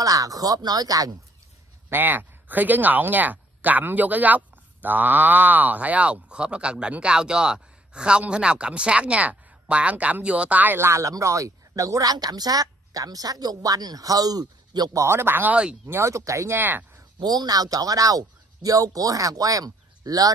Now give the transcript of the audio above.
Là khớp nối cần nè, khi cái ngọn nha, cầm vô cái gốc đó, thấy không? Khớp nó cần đỉnh cao chưa? Không thể nào cầm sát nha, bạn cầm vừa tay là lụm rồi, đừng có ráng cầm sát, cầm sát vô banh hư dục bỏ đấy bạn ơi, nhớ cho kỹ nha. Muốn nào chọn ở đâu? Vô cửa hàng của em lên.